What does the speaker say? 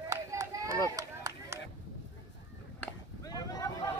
Hold up.